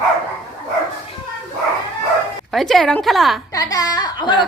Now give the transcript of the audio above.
হয়েছে রং খেলা? টাটা। আবার।